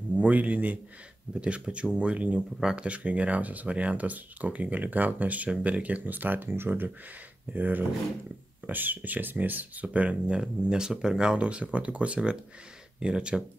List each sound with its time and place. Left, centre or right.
0.1 s a man's voice: right